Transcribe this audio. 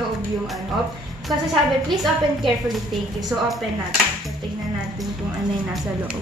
Loob yung ano. Kasi sabi, "Please open carefully, thank you." So, open natin. So, tignan natin kung ano yung nasa loob.